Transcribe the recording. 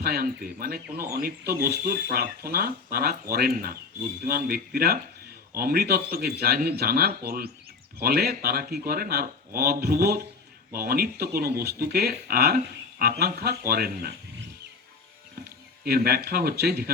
প্রার্থায়ান্তে, মানে কোনো অনিত্য বস্তুর প্রার্থনা তারা করেন না। বুদ্ধিমান ব্যক্তিরা অমৃতত্বকে জানার ফলে তারা কি করেন, আর অধ্রুব বা অনিত্য কোনো বস্তুকে আর আকাঙ্ক্ষা করেন না। এর ব্যাখ্যা হচ্ছে যেখানে।